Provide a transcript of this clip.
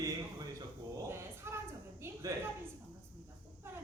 두 분이셨고. 네, 사랑정연님, 네. 한가빈 씨 반갑습니다. 꽃바람.